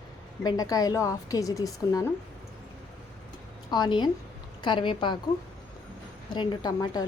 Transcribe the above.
బెండకాయలు half KG తీసుకున్నాను. Onion, కరివేపాకు, 2 టమాటాలు.